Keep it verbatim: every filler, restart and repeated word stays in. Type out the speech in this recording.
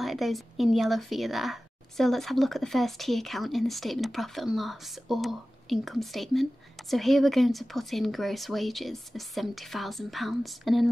Like those in yellow for you there. So let's have a look at the first T account in the statement of profit and loss or income statement. So here we're going to put in gross wages of seventy thousand pounds and in